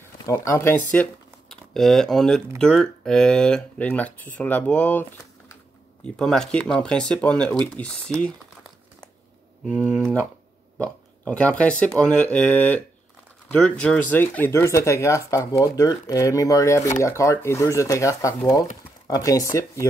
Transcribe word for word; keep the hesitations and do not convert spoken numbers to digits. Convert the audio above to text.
Donc, en principe, euh, on a deux. Euh, là, il marque sur la boîte? Il n'est pas marqué, mais en principe, on a. Oui, ici. Non. Bon. Donc, en principe, on a euh, deux jerseys et deux autographes par boîte. Deux euh, memorabilia cards et deux autographes par boîte. En principe, il y a